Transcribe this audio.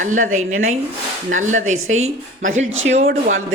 நல்லதை நினை, நல்லதை செய், மகிழ்ச்சியோடு வாழ்ந்து.